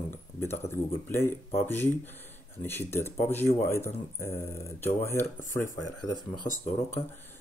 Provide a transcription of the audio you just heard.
بطاقة جوجل بلاي، بابجي يعني شدة بابجي، وأيضا جواهر فري فاير. هذا فيما يخص طرق.